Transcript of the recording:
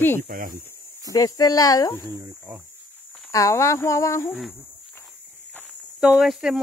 Sí, para allá, sí. De este lado, Sí, señor, y para abajo. Abajo, abajo, todo este.